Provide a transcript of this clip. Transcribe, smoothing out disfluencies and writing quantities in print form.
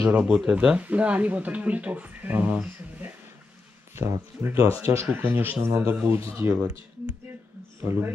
Работает, да? Да, они вот от пультов. Ага. Так, ну да, стяжку, конечно, надо будет сделать. По-любому.